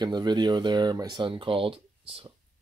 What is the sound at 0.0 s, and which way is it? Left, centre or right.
Speech, right.